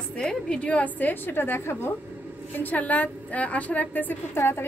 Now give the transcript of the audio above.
Video আছে, সেটা দেখাবো ইনশাল্লাহ। আশা রাখতেছি খুব তাড়াতাড়ি।